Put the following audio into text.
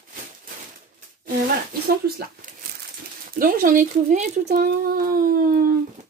Voilà, ils sont tous là. Donc j'en ai trouvé tout un...